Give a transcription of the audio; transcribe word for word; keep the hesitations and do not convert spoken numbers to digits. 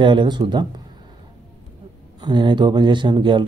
లేదో చూద్దాం. నేనైతే ఓపెన్ చేశాను గ్యాలరీ.